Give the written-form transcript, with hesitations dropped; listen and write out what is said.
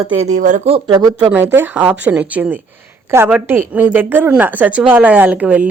తేదీ వరకు ప్రభుత్వం అయితే ఆప్షన్ ఇచ్చింది. కాబట్టి మీ దగ్గరున్న సచివాలయాలకు వెళ్ళి.